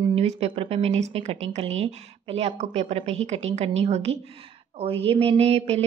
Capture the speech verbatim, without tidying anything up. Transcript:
Newspaper पे मैंने इसमें कटिंग कर ली है। पहले आपको पेपर पे ही कटिंग करनी होगी। और ये मैंने पहले।